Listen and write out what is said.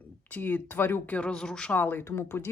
ті тварюки розрушали і тому подібне.